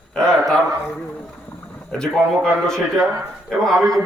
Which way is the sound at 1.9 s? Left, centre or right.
Centre.